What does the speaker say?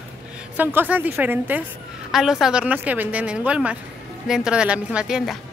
Son cosas diferentes a los adornos que venden en Walmart dentro de la misma tienda.